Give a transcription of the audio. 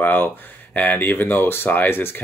Well. And even though size is